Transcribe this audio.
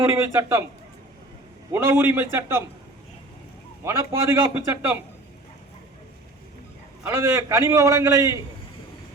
உரிமை சட்டம், உணவுரிமை சட்டம், வன பாதுகாப்பு சட்டம் அல்லது கனிம வளங்களை.